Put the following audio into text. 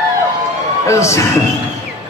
There's a